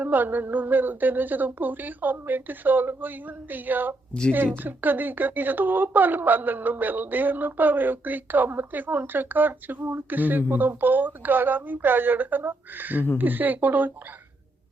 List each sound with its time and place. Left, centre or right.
0.0 s speech: right